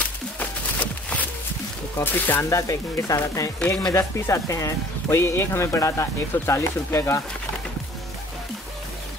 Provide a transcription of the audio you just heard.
तो काफ़ी शानदार पैकिंग के साथ आते हैं। एक में 10 पीस आते हैं और ये एक हमें पड़ा था 140 रुपये का।